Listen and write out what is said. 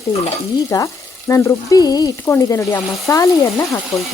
ಇಲ್ಲ. ಈಗ ನಾನು ರುಬ್ಬಿ ಇಟ್ಕೊಂಡಿದ್ದೆ ನೋಡಿ, ಆ ಮಸಾಲೆಯನ್ನು ಹಾಕ್ಕೊಳ್ತಾ.